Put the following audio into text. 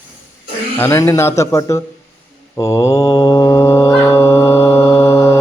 అనండి నాతో పాటు. ఓ.